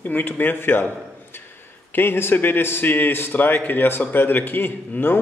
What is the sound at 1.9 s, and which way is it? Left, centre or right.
A man's voice, left.